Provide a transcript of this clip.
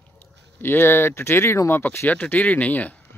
ये टटीरी नुमा पक्षी है, टटीरी नहीं है।